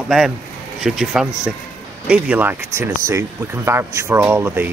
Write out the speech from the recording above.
Them, should you fancy. If you like a tin of soup, we can vouch for all of these.